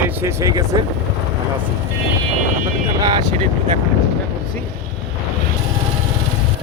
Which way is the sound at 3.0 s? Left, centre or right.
Centre.